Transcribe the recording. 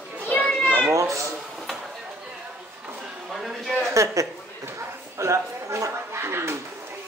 Vamos. Hola.